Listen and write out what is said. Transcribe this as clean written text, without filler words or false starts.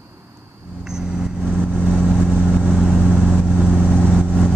(no speech)